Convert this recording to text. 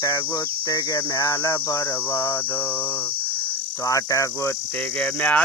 ಗುತ್ತಿಗೆ ಮ್ಯಾಲ ಬರವಾದು, ತ್ವಾಟ ಗುತ್ತಿಗೆ ಮ್ಯಾಲ.